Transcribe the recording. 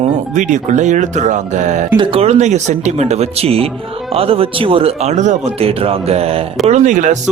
வீடியோக்குள்ள இழுத்துறாங்க. இந்த குழந்தைங்க சென்டிமெண்ட வச்சு அதை வச்சு ஒரு அனுதாபம் தேடுறாங்க. குழந்தைகளை.